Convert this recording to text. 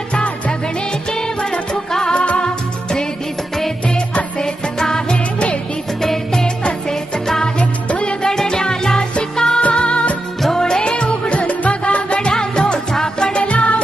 जगणे केवळ फुका. जे दिसते ते असेच काहे, हे दिसते ते तसेच काहे, उलगडण्याला शिका. डोळे उघडून बघा गड्यांनो, झापड.